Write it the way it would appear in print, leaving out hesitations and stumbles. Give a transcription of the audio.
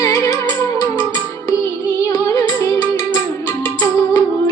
തരുമോ ഇനിയൊരു ജന്മം.